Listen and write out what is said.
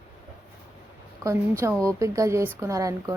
కొంచెం ఓపికగా చేసుకున్నారనుకో.